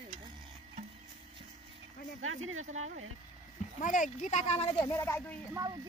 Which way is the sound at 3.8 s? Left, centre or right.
Left.